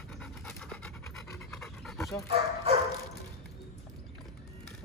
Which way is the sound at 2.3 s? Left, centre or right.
Right.